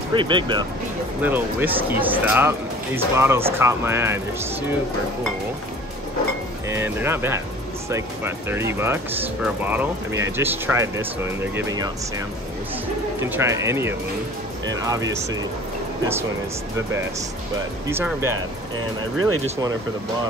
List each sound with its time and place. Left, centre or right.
0.1 s speech: centre
6.7 s speech: centre
13.2 s speech: centre
17.8 s speech: centre
19.1 s speech: right